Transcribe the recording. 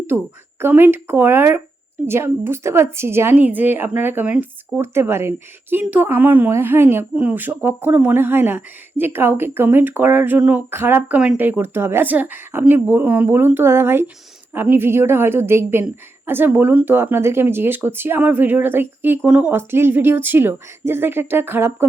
কিন্তু কমেন্ট করার যা বুঝতে পারছি, জানি যে আপনারা কমেন্টস করতে পারেন, কিন্তু আমার মনে হয় না, কখনো মনে হয় না যে কাউকে কমেন্ট করার জন্য খারাপ কমেন্টটাই করতে হবে। আচ্ছা আপনি বলুন তো দাদাভাই, আপনি ভিডিওটা হয়তো দেখবেন, আচ্ছা বলুন তো, আপনাদেরকে আমি জিজ্ঞেস করছি, আমার ভিডিওটাতে কি কোনো অশ্লীল ভিডিও ছিল যেটাতে একটা খারাপ?